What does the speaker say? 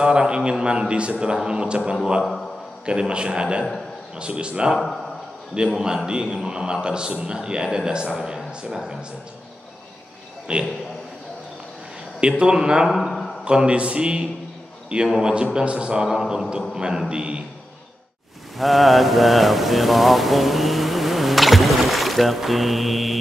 Orang ingin mandi setelah mengucapkan dua kalimat syahadat, masuk Islam, dia mau mandi ingin mengamalkan sunnah, ya ada dasarnya, silahkan saja. Ya. Itu 6 kondisi yang mewajibkan seseorang untuk mandi. Hadza siratun mustaqim.